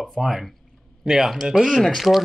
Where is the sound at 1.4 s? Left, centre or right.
Right.